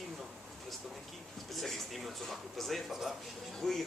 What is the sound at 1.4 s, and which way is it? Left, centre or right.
Speech, centre.